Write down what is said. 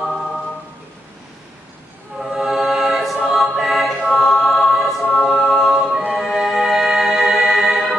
Ex peccato.